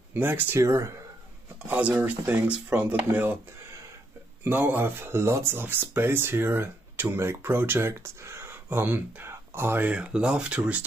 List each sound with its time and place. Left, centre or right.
0.1 s speech: right
0.6 s speech: right
1.7 s speech: right
4.5 s speech: right
9.9 s speech: centre